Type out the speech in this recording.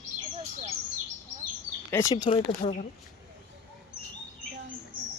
এই ছিপ ধরো, এটা ধরো ধরো।